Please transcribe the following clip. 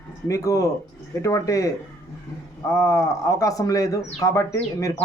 మీకు ఎటువంటి అవకాశం లేదు. కాబట్టి మీరు.